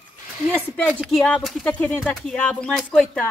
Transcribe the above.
E esse pé de quiabo que tá querendo dar quiabo, mas coitado.